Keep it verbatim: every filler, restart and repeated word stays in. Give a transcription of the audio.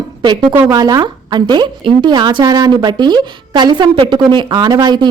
పెట్టుకోవాలా అంటే ఇంటి ఆచారాన్ని బట్టి కలిసం పెట్టుకునే ఆనవాయితీ.